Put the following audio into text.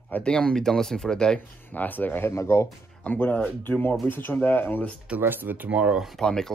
I think I'm gonna be done listing for the day. I feel like I hit my goal. I'm gonna do more research on that and list the rest of it tomorrow. Probably make a